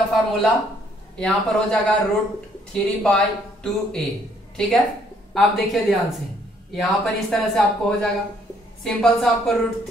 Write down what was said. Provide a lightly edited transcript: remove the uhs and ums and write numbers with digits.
Formula यहाँ पर हो जाएगा √3/2a, ठीक है। आप देखिए ध्यान से, यहाँ पर इस तरह से आपको हो जाएगा सिंपल सा, आपको